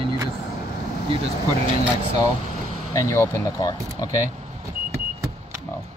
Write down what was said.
And you just put it in like so, and you open the car, okay? Oh.